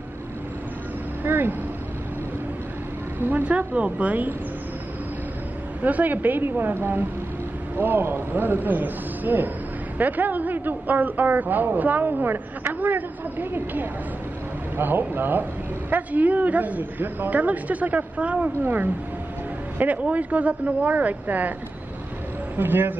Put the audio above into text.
Hurry. What's up, little buddy? It looks like a baby one of them. Oh, that thing is sick. That kind of looks like our flower horn. I wonder if that's how big it gets. I hope not. That's huge. That looks just like our flower horn. And it always goes up in the water like that. He has